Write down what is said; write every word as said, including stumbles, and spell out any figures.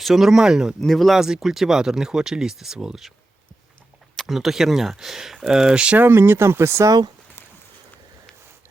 Все нормально, не вилазить культиватор, не хоче лізти, сволоч. Ну то херня. Е, ще мені там писав.